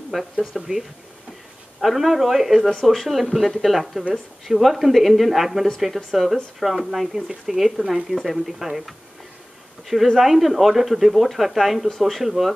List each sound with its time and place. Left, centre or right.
0.4 s speech: centre